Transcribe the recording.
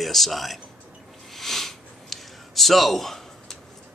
So,